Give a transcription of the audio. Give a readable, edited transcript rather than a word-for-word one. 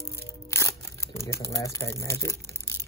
Can we get some last pack magic?